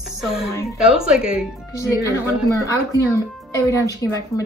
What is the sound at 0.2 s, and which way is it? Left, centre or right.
A woman's voice, centre.